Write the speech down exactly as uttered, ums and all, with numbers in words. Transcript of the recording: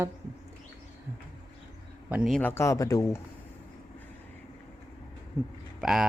วันนี้เราก็มาดู